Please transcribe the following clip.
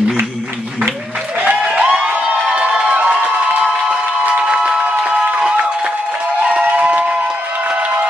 Me.